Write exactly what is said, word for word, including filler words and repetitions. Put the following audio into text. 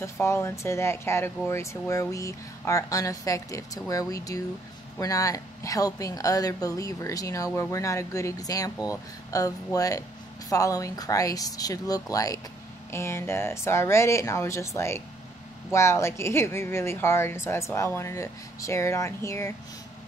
To fall into that category to where we are ineffective, to where we do, we're not helping other believers, you know, where we're not a good example of what following Christ should look like. And uh, so I read it and I was just like, wow, like it hit me really hard. And so that's why I wanted to share it on here.